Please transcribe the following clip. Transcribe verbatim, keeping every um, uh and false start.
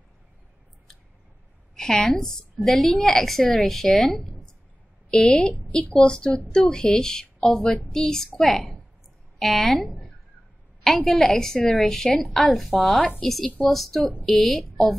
Hence, the linear acceleration A equals to two h over t square and angular acceleration alpha is equals to A over